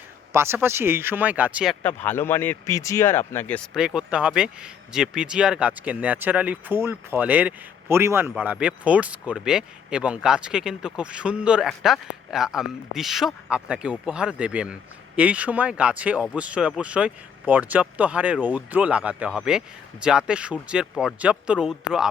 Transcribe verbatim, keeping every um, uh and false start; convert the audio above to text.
পাশাপাশি এই সময় গাছে একটা ভালো মানের পিজিআর আপনাকে স্প্রে করতে হবে, যে পিজিআর গাছকে ন্যাচারালি ফুল ফলের পরিমাণ বাড়াবে, ফোর্স করবে এবং গাছকে কিন্তু খুব সুন্দর একটা দৃশ্য আপনাকে উপহার দেবে। এই সময় গাছে অবশ্যই অবশ্যই পর্যাপ্ত হারে রৌদ্র লাগাতে হবে, যাতে সূর্যের পর্যাপ্ত রৌদ্র।